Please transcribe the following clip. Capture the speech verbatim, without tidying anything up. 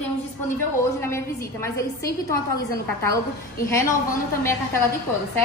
Temos disponível hoje na minha visita, mas eles sempre estão atualizando o catálogo e renovando também a cartela de couro, certo?